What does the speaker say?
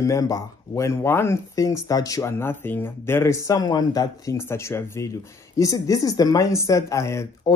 Remember, when one thinks that you are nothing, there is someone that thinks that you are value. You see, this is the mindset I have.